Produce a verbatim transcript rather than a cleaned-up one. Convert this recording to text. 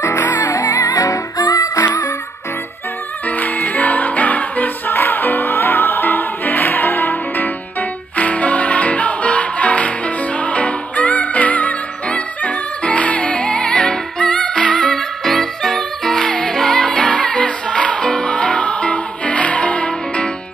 Yeah, I gotta push on, yeah. You know I gotta push on, yeah. Lord, I know I gotta push on. I gotta push on, yeah. I gotta push on, yeah. You know I gotta push on, yeah.